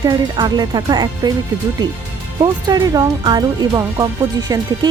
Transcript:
পোস্টারের আড়ালে থাকা এক প্রেমিক জুটি। পোস্টারের রং, আলো এবং কম্পোজিশন থেকে।